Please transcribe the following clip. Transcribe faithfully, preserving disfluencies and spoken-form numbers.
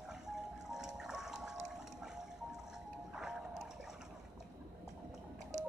(no speech)